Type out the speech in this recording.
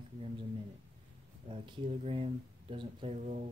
Micrograms a minute. Kilogram doesn't play a role.